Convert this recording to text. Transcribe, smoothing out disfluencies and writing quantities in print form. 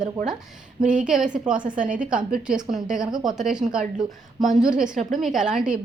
కూడా మీరు eKYC process అనేది కంప్లీట్ చేసుకుని ఉంటే కనుక కొత్త రేషన్ కార్డులు మంజూరు చేసేటప్పుడు మీకు ఎలాంటి